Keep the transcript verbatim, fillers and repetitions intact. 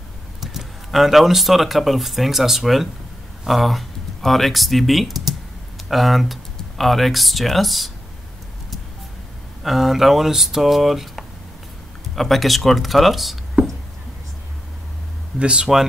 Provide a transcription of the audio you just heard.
And I will install a couple of things as well, uh, R X D B and R X J S, and I will install a package called colors. This one.